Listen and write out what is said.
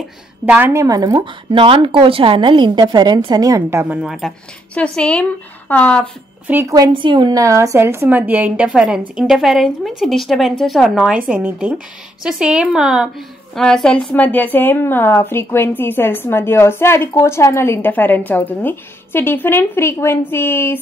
దాన్నే మనము నాన్ కో channel interference అని అంటాం అనమాట. So same frequency ఉన్న సెల్స్ మధ్య interference means disturbances or noise, anything. So same cells మధ్య, same frequency cells మధ్య వస్తే అది కో ఛానల్ ఇంటర్ఫెరెన్స్ అవుతుంది. So different frequency